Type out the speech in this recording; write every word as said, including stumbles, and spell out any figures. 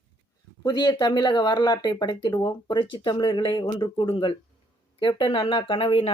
புதிய தமிழக வரலாற்றை படைத்திடுவோம். புரட்சித் தமிழர்களே, ஒன்று கூடுங்கள். கேப்டன் அண்ணா கனவை.